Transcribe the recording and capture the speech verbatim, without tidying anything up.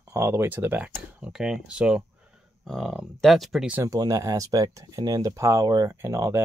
all the way to the back. Okay, so um, that's pretty simple in that aspect. And then the power and all that.